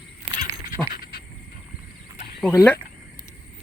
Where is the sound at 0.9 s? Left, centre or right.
Left.